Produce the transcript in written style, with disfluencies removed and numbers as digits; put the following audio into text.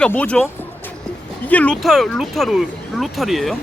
뭐죠? 이게 로타리예요?